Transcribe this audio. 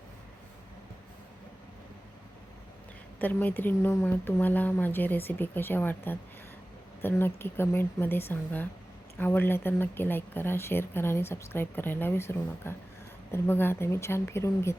तर मैत्रिणींनो, मग तुम्हाला माझ्या रेसिपी कशा वाटतात तर नक्की कमेंटमध्ये सांगा. आवडल्या तर नक्की लाईक करा, शेअर करा आणि सबस्क्राईब करायला विसरू नका. तर बघा, आता मी छान फिरून घेतलं.